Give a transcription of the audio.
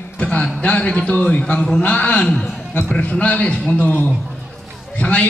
Tsaka dagitoy kangrunaan nga personales wenno sangay.